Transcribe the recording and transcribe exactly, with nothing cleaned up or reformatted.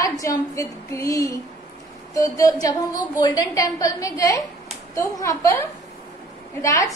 Jumped with glee. तो जब हम वो गोल्डन टेम्पल में गए तो वहां पर राज।